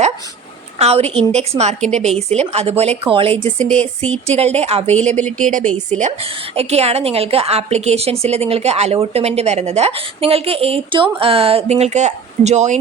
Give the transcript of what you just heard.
ആ ഒരു ഇൻഡെക്സ് മാർക്കിന്റെ ബേസിലും അതുപോലെ കോളേജസിന്റെ സീറ്റുകളുടെ അവൈലബിലിറ്റിയുടെ ബേസിലും ഒക്കെയാണ് നിങ്ങൾക്ക് ആപ്ലിക്കേഷൻസിൽ നിങ്ങൾക്ക് അലോട്ട്മെൻറ്റ് വരുന്നത്. നിങ്ങൾക്ക് ഏറ്റവും നിങ്ങൾക്ക് ജോയിൻ.